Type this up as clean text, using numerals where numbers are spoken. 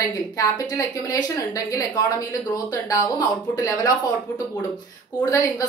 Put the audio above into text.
Capital accumulation ഉണ്ടെങ്കിൽ എക്കോണമിയിൽ growth ഉണ്ടാവും, output, level of output കൂടും, കൂടുതൽ.